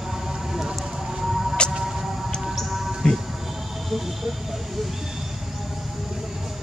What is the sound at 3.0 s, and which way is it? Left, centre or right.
Music, centre.